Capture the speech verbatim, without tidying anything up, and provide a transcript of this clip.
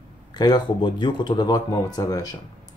כרגע אנחנו בדיוק אותו דבר כמו המצב הישן.